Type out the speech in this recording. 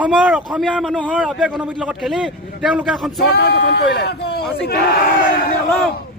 অসমৰ অসমীয়া মানুহৰ আৱেগ অনুভূতিৰ লগত খেলি তেওঁলোকে এখন চৰকাৰ গঠন কৰিলে। আজি কোনো কাৰণত আমি মানি নলওঁ।